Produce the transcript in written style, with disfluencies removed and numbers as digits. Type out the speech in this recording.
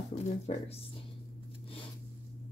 Reversed.